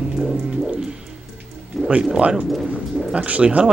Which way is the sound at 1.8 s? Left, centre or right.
Right.